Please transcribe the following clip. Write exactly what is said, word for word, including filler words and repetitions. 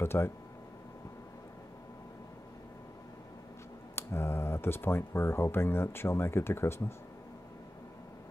Appetite. Uh, at this point, we're hoping that she'll make it to Christmas.